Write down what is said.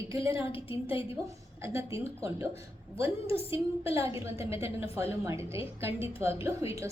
Regular ಆಗಿ ತಿಂತಾ ಇದ್ದೀವೋ ಅದನ್ನ ತಿಂದ್ಕೊಂಡು ಒಂದು ಸಿಂಪಲ್ ಆಗಿರುವಂಥ ಮೆಥಡನ್ನು ಫಾಲೋ ಮಾಡಿದರೆ ಖಂಡಿತವಾಗ್ಲೂ ವೆಯ್ಟ್ ಲಾಸ್.